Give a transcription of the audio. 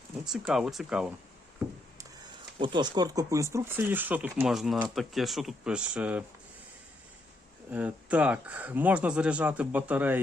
Ну, цікаво, цікаво. Отож, коротко по інструкції, що тут можна таке, що тут пише? Так, можна заряджати батареї.